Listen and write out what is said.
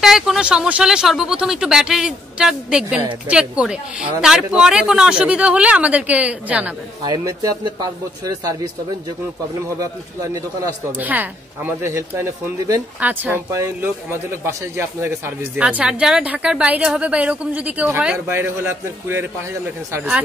কোনো সমস্যা হলে সর্বপ্রথম একটু ব্যাটারিটা দেখবেন চেক করে, তারপরে কোনো অসুবিধা হলে আমাদেরকে জানাবেন। আর এমনিতে আপনি 5 বছরের সার্ভিস পাবেন, যে কোনো প্রবলেম হবে আপনি চুলা নিয়ে দোকানে আসতে হবে না। আমাদের হেল্পলাইনে ফোন দিবেন, কোম্পানির লোক আমাদের লোক বাসায় গিয়ে আপনাদেরকে সার্ভিস দিয়ে। আচ্ছা, আর যারা ঢাকার বাইরে হবে বা এরকম যদি কেউ হয়? ঢাকার বাইরে হলে আপনার কুরিয়ারে পাঠিয়ে আমরা এখানে সার্ভিস।